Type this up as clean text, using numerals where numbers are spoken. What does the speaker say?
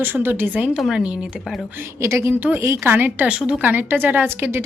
সুন্দর ডিজাইন তোমরা নিয়ে নিতে পারো। এটা কিন্তু এই কানেরটা, শুধু কানেরটা যারা আজকের ডেটে।